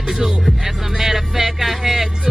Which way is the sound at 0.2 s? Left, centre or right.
Centre.